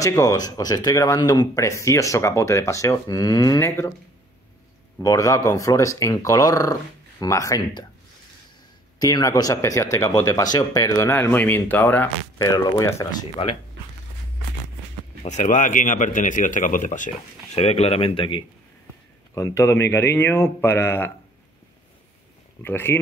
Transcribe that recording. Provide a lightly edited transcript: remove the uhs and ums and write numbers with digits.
Chicos, os estoy grabando un precioso capote de paseo negro bordado con flores en color magenta. Tiene una cosa especial este capote de paseo, perdonad el movimiento ahora, pero lo voy a hacer así, ¿vale? Observad a quién ha pertenecido este capote de paseo. Se ve claramente aquí. Con todo mi cariño para Regina.